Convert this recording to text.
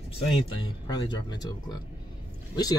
Same thing. Probably dropping at 12 o'clock. We should.